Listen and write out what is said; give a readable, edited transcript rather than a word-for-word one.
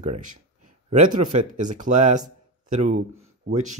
Retrofit is a class through which